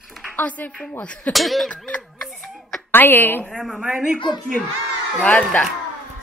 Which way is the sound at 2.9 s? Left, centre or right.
Left.